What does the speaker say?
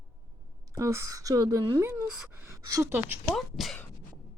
А ще один мінус, що тачпад.